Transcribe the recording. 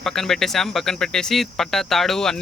పక్కన పెట్టేసాం. పక్కన పెట్టేసి పట్ట తాడు అన్ని.